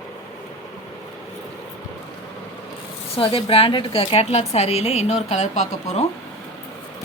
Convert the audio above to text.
So அதே branded catalogue சாரியிலே இன்னொரு colour பார்க்க போகிறோம்.